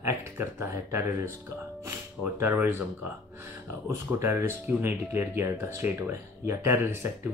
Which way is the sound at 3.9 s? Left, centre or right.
Right.